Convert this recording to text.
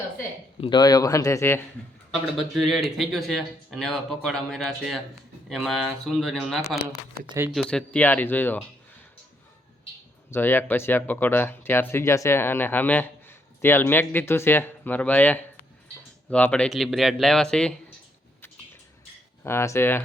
ડોયો બાંધે છે. આપણે બધું રેડી થઈ ગયું છે અને હવે પકોડા મેરા છે, એમાં સુંદર એવું નાખવાનું થઈ ગયું છે તૈયારી. જોઈ લો, જો એક પછી એક પકોડા તૈયાર થઈ ગયા છે અને સામે તેલ મેક દીધું છે મારા બાએ. તો આપણે એટલી બ્રેડ લાવ્યા છે. આ છે.